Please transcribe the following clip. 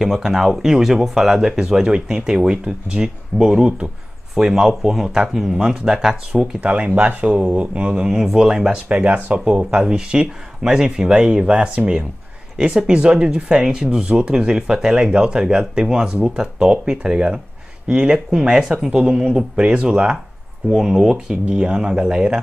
Meu canal e hoje eu vou falar do episódio 88 de Boruto. Foi mal por não estar com o manto da Katsuki, tá lá embaixo, eu não vou lá embaixo pegar só para vestir, mas enfim, vai assim mesmo. Esse episódio, diferente dos outros, ele foi até legal, tá ligado? Teve umas lutas top, tá ligado? E ele começa com todo mundo preso lá, com o Onoki guiando a galera.